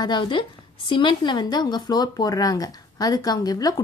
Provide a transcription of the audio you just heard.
அதாவது சிமெண்ட்ல வந்து அவங்க ஃப்ளோர் போடுறாங்க, அதுக்கு அவங்க எவ்வளோ